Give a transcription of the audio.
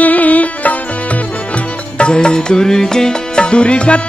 जय दुर्गे दुर्गति।